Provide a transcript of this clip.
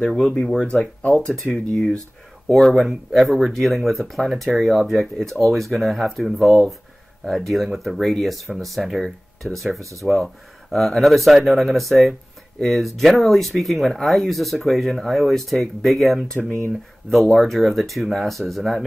There will be words like altitude used, or whenever we're dealing with a planetary object, it's always going to have to involve dealing with the radius from the center to the surface as well. Another side note I'm going to say is, generally speaking, when I use this equation, I always take big M to mean the larger of the two masses, and that